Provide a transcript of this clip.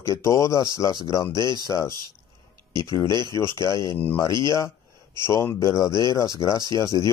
Que todas las grandezas y privilegios que hay en María son verdaderas gracias de Dios.